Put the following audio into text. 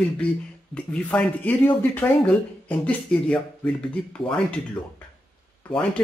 Will be, we find the area of the triangle, and this area will be the pointed load.